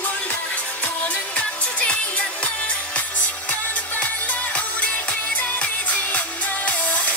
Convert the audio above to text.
몰라 더는 감추지 않아. 시간은 빨라 우릴 기다리지 않아.